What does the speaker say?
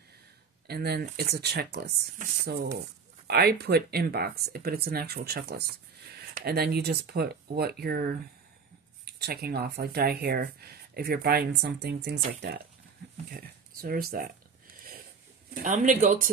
And then it's a checklist. So I put inbox, but it's an actual checklist. And then you just put what you're checking off, like dye hair, if you're buying something, things like that. Okay, so there's that. I'm going to go to